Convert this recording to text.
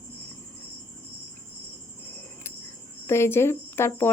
তো এই যে তারপর।